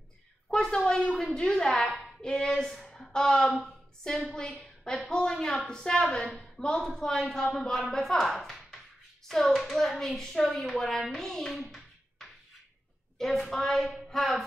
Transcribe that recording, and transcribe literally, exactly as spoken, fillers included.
Of course, the way you can do that is um, simply by pulling out the seven, multiplying top and bottom by five. So let me show you what I mean. If I have